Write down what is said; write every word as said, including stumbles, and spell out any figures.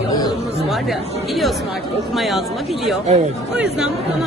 Oğlumuz var ya, biliyorsun artık okuma yazma biliyor. Evet. O yüzden bu konu